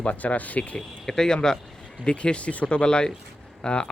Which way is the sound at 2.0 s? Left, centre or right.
Left.